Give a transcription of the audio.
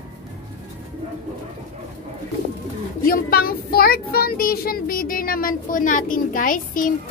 Yung pang fourth foundation breeder naman po natin guys, same.